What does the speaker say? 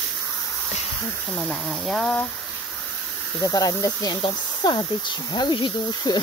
نتوما معايا دابا راه الناس اللي عندهم الصهد يتشهاو يجي يدوشوا.